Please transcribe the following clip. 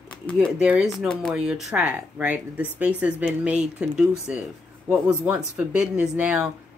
There is no more you're trapped, right? The space has been made conducive. What was once forbidden is now